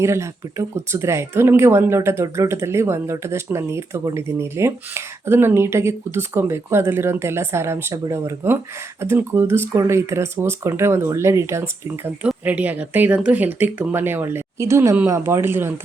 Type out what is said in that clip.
ನೀರಲ್ಲಿ ಹಾಕ್ಬಿಟ್ಟು ಕುದಿಸಿದ್ರೆ ಆಯಿತು. ನಮಗೆ ಒಂದು ಲೋಟ, ದೊಡ್ಡ ಲೋಟದಲ್ಲಿ ಒಂದು ಲೋಟದಷ್ಟು ನಾನು ನೀರು ತೊಗೊಂಡಿದ್ದೀನಿ ಇಲ್ಲಿ. ಅದನ್ನು ನೀಟಾಗಿ ಕುದಿಸ್ಕೊಬೇಕು, ಅದರಲ್ಲಿರುವಂಥ ಎಲ್ಲ ಸಾರಾಂಶ ಬಿಡೋವರೆಗೂ. ಅದನ್ನು ಕುದಿಸ್ಕೊಂಡು ಈ ಥರ ಸೋಸ್ಕೊಂಡ್ರೆ ಒಂದು ಒಳ್ಳೆ ಡಿಟಾಕ್ಸ್ ಡ್ರಿಂಕ್ ಅಂತೂ ರೆಡಿ ಆಗುತ್ತೆ. ಇದಂತೂ ಹೆಲ್ತಿಗೆ ತುಂಬಾ ಒಳ್ಳೆ. ಇದು ನಮ್ಮ ಬಾಡಿಲಿರುವಂಥ.